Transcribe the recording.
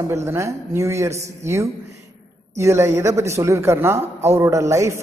எழுதின new years eve. இதில் எதை பற்றி சொல்லியிருக்காருன்னா, அவரோட லைஃப்.